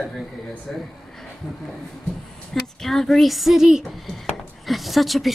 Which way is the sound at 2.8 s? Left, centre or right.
Centre.